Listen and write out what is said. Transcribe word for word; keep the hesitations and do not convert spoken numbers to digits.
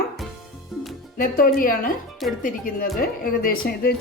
നെത്തോലിയാണ് എടുത്തിരിക്കുന്നത്. ഏകദേശം ഇത്.